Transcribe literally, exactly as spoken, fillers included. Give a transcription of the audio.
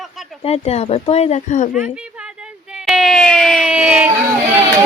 Tata, আবার পরে দেখা হবে।